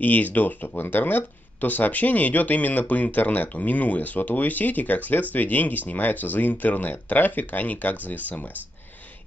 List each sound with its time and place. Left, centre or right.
0.0 s speech: left